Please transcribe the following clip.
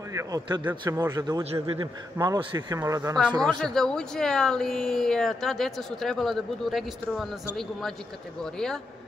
Od te dece može da uđe, vidim, malo si ih imala danas. Pa može da uđe, ali ta deca su trebala da budu registrovana za ligu mlađih kategorija.